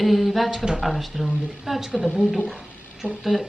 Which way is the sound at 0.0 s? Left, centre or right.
Centre.